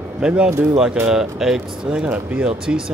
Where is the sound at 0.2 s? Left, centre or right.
Centre.